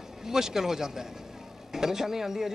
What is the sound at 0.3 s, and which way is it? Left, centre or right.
Speech, centre.